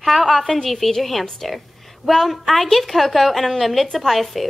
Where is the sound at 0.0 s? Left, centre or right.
Centre.